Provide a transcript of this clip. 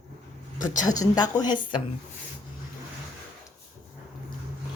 붙여준다고 했음.